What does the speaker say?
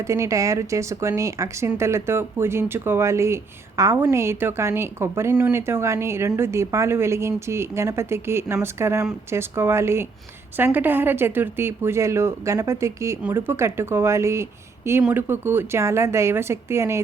గణపతిని తయారు చేసుకొని అక్షింతలతో పూజించుకోవాలి. ఆవు నెయ్యితో కానీ కొబ్బరి నూనెతో కానీ 2 దీపాలు వెలిగించి గణపతికి నమస్కారం చేసుకోవాలి. సంకటహర చతుర్థి పూజలో గణపతికి ముడుపు కట్టుకోవాలి. ఈ ముడుపుకు చాలా దైవశక్తి అనేది.